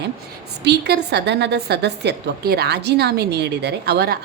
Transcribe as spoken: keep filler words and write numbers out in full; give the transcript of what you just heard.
Speaker ಸದನದ ಸದಸ್ಯತ್ವಕ್ಕೆ ರಾಜೀನಾಮೆ ನೀಡಿದರೆ ಅವರ.